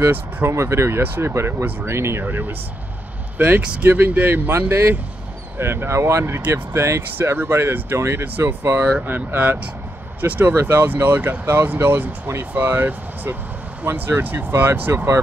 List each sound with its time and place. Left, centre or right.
0.0 s speech: right
0.5 s speech: right
2.2 s speech: right
3.6 s speech: centre
3.9 s speech: right
7.2 s speech: right
11.4 s speech: right
12.5 s speech: right
14.5 s speech: right
14.8 s speech: right